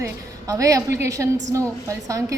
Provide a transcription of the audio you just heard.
అవే అప్లికేషన్స్ను మరి.